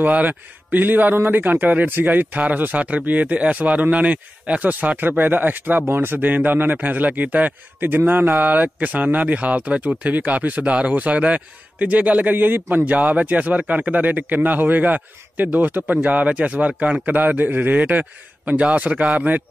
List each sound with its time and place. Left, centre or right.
0.0 s a man's voice: right